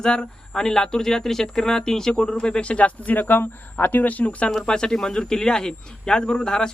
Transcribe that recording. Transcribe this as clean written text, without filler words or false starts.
हजार आणि लातूर जिल्ह्यातील शेतकऱ्यांना 300 कोटी रुपयेपेक्षा जास्तची रक्कम अतिवृष्टी नुकसान भरपाईसाठी मंजूर केलेली आहे. याचबरोबर धाराशिव.